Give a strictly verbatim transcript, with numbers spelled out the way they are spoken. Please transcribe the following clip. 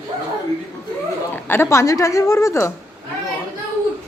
একটা পাঞ্জাবি টাঞ্জাবি পরবে তো?